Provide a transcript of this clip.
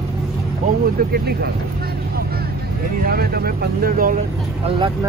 બહુ હોય તો કેટલી ખાશો? એની સામે તમે $15 કલાકના.